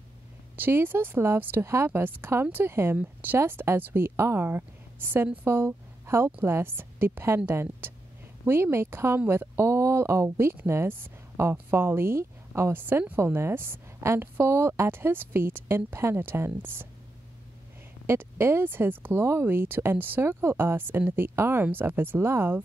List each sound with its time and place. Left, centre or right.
0.6 s a woman's voice: right
18.0 s a woman's voice: right